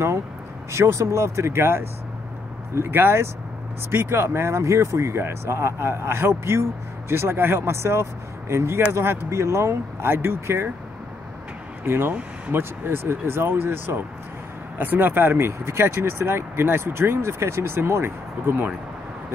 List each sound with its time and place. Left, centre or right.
0.7 s speech: right
11.8 s speech: right